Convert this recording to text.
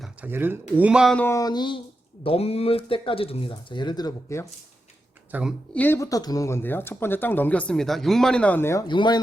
자, 예를 5만 원이 넘을 때까지 둡니다. 자, 예를 들어 볼게요. 자, 그럼 1부터 두는 건데요. 첫 번째 딱 넘겼습니다. 6만이 나왔네요. 6만이.